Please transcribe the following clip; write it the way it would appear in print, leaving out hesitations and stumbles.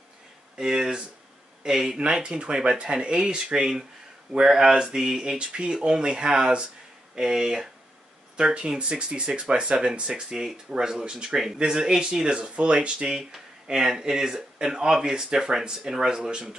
is a 1920 by 1080 screen, whereas the HP only has a 1366 by 768 resolution screen. This is HD, this is full HD, and it is an obvious difference in resolution.